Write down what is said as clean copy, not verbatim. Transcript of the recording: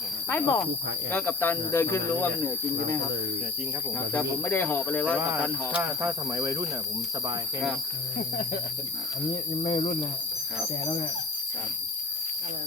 ไปบอก ภูผาแอก ก็กัปตันเดินขึ้นรู้ว่ามันเหนื่อยจริงใช่ไหมครับ เหนื่อยจริงครับผม แต่ผมไม่ได้หอบอะไรว่ากัปตันหอบ ถ้าสมัยวัยรุ่นอ่ะผมสบายแค่นี้ อันนี้ยังไม่รุ่นนะ ครับ แก่แล้วเนี่ย ครับ